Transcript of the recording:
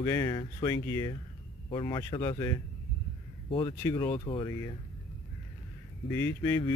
गए हैं सोइंग किए और माशाल्लाह से बहुत अच्छी ग्रोथ हो रही है। बीच में।